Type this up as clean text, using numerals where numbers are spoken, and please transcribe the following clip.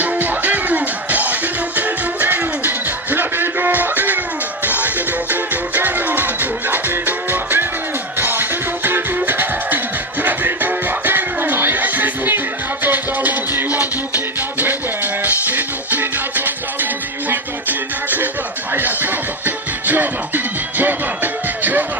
Choma, choma, choma.